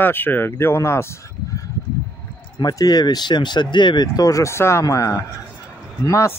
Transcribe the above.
Дальше, где у нас Матиевич 79, то же самое. Масса.